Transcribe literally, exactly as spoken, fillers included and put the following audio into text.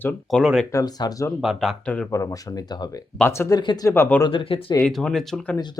Colorectal surgeon বা ডাক্তারের পরামর্শ নিতে হবে। বাচ্চাদের ক্ষেত্রে বা বড়দের ক্ষেত্রে এই ধরনের চুলকানি যদি